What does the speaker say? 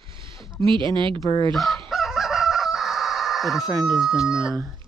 Meat and egg bird that a friend has been